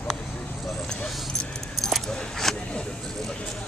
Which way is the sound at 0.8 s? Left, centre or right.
Centre.